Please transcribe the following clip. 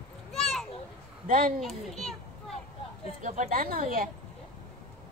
Done. इसके ऊपर done हो गया।